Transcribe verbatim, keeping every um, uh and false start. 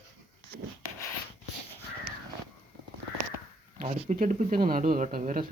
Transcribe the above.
അടുപ്പിച്ചടുപ്പിച്ചങ്ങ് നടുക കേട്ടോ, വേറെ.